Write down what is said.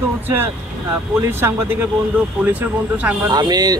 হচ্ছে পুলিশ সাংবাদিকের বন্ধু, পুলিশের বন্ধু সাংবাদিক। আমি।